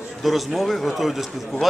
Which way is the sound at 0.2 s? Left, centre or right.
Centre.